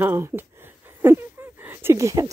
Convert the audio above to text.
To get.